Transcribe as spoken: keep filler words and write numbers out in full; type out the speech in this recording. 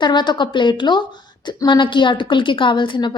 తర్వాత ఒక ప్లేట్లో మనకి అటుకులకి కావాల్సిన.